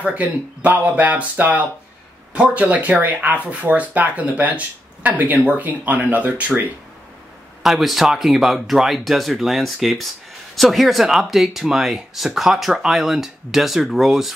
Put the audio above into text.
African baobab style Portulacaria Afra forest back on the bench and begin working on another tree. I was talking about dry desert landscapes, so here's an update to my Socotra Island desert rose.